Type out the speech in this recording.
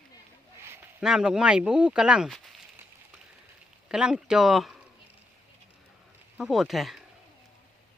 น้ำดอกไม้บูกำลังจอ มาโพดแท้